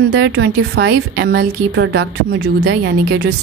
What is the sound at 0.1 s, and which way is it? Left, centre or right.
A woman's voice, right.